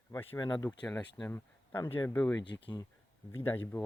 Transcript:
Właściwie na dukcie leśnym, tam gdzie były dziki, widać było.